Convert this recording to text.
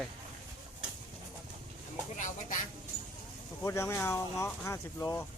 มังคุดเอาไหมจ๊ะ มังคุดยังไม่เอาเงาะ50 โล